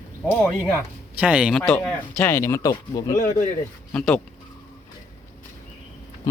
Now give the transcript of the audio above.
โอ้นี่ไง ใช่มันตก ไปยังไงอะ ใช่เนี่ยมันตกผม เลอะด้วยดิ มันตก